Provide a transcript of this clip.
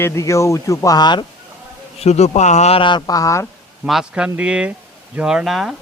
এদিকেও উঁচু পাহাড়, শুধু পাহাড় আর পাহাড়, মাঝখান দিয়ে ঝর্ণা।